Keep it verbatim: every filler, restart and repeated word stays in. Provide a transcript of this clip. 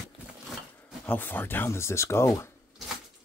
How far down does this go?